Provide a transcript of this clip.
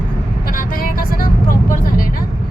पण आता हे कसं ना प्रॉपर झालंय ना.